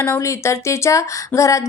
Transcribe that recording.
बनवली तर तिच्या घरात.